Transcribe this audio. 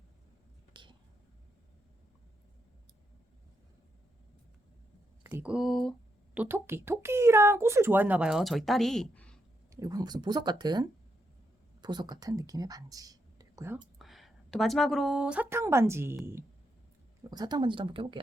이렇게. 그리고 또 토끼. 토끼랑 꽃을 좋아했나 봐요. 저희 딸이. 이건 무슨 보석 같은 느낌의 반지도 있고요. 또 마지막으로 사탕 반지. 사탕 반지도 한번 껴볼게요.